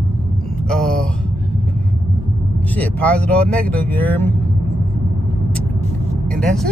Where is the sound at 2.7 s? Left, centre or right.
Centre.